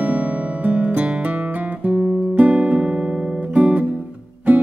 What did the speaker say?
(no speech)